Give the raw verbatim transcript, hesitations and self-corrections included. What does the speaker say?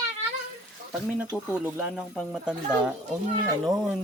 Pag may natutulog, lalo na pang matanda, huwag niyong ano,